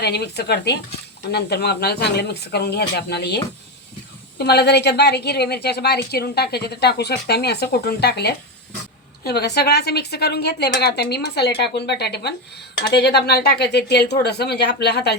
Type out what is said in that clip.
आणि मिक्स करते. नंतर मग आपल्याला चांगलं मिक्स करून घ्यायचं आहे आपल्याला हे. तुम्हाला जर याच्यात बारीक हिरव्या मिरच्या असं बारीक चिरून टाकायचे तर टाकू शकता. मी असं कुटून टाकल्यात. हे बघा, सगळं असं मिक्स करून घेतलंय बघा. आता मी मसाले टाकून बटाटे पण. आता याच्यात आपल्याला टाकायचे तेल थोडंसं, म्हणजे आपल्या हाताला.